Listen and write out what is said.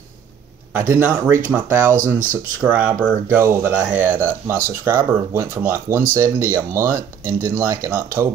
I did not reach my 1,000 subscriber goal that I had. My subscriber went from like 170 a month, and then like in October